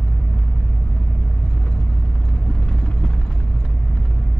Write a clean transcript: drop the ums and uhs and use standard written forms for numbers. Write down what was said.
(no speech)